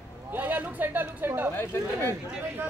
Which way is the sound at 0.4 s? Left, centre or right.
Right.